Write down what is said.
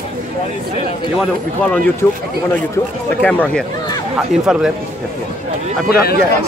You want to record on YouTube? You want on YouTube? The camera here, in front of them. Yeah. I put up, yeah.